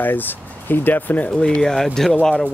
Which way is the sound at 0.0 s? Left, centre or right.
Left.